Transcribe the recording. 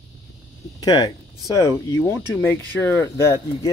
Okay, so you want to make sure that you get